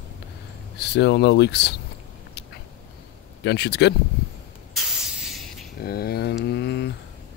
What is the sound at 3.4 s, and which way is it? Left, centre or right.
Speech, left.